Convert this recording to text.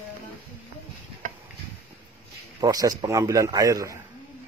Proses pengambilan air.